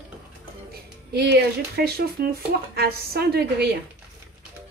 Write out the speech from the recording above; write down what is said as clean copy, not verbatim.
Et je préchauffe mon four à 100 degrés.